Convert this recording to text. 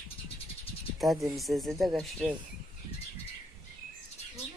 დადე მზეზე და გაშრება.